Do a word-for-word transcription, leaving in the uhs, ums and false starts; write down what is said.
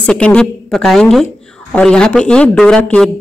Second ही पकाएंगे। और यहाँ पे एक डोरा केक।